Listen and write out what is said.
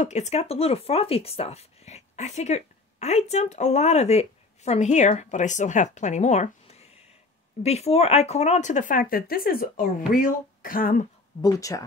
Look, it's got the little frothy stuff. I figured I dumped a lot of it from here, but I still have plenty more, before I caught on to the fact that this is a real kombucha.